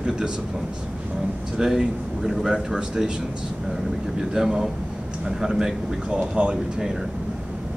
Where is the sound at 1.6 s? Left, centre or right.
Centre.